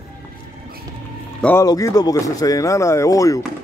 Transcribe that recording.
Estaba loquito porque se llenara de bollo.